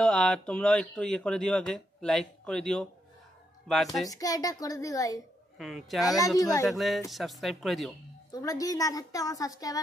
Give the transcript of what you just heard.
আর তোমরাও একটু ইয়ে করে দিও, আগে লাইক করে দিও, বার্থডে সাবস্ক্রাইবটা করে দিও ভাই। চ্যানেলে নতুন হয়ে থাকলে সাবস্ক্রাইব করে দিও। তোমরা যদি না থাকতে আমার সাবস্ক্রাইবার।